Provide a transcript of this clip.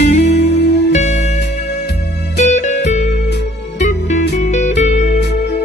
(no speech)